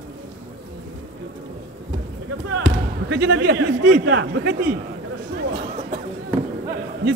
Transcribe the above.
Выходи наверх, не жди там, выходи! Не